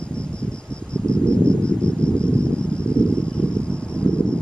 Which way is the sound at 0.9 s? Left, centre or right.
Left.